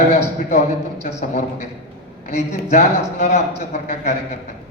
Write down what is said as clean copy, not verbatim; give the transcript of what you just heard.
व्यासपीठावर तुमच्या समोर आणि याची जाण असणारा आमच्यासारखा कार्यकर्ता.